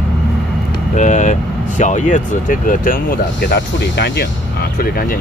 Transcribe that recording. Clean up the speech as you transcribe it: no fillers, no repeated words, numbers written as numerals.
小叶子这个砧木的，给它处理干净啊，处理干净。